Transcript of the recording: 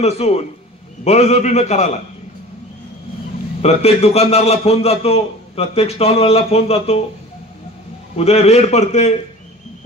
नसून बळजबरीनं करावं लागते. प्रत्येक दुकानदाराला फोन जातो, प्रत्येक स्टॉलवाल्याला फोन जातो, उद्या रेड पडते.